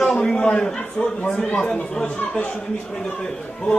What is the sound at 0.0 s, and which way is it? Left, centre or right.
A man's voice, centre.